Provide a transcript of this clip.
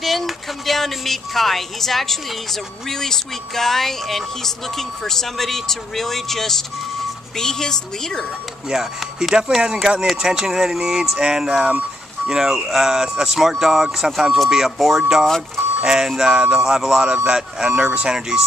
Come down to meet Kai. He's a really sweet guy, and he's looking for somebody to really just be his leader. Yeah, he definitely hasn't gotten the attention that he needs, and you know, a smart dog sometimes will be a bored dog, and they'll have a lot of that nervous energy.